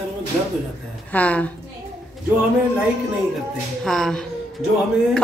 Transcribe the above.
दर्द हो जाता है। हाँ। जो हमें लाइक नहीं करते। हाँ। जो हमें।